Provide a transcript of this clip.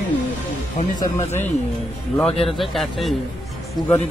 फर्निचरमा चाहिँ लगेर चाहिँ काठ चाहिँ उ गर्ने।